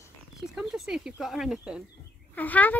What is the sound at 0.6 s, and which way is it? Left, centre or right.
A child's voice, centre.